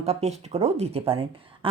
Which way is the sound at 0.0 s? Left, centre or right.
Right.